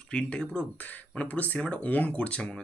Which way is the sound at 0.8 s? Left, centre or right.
Left.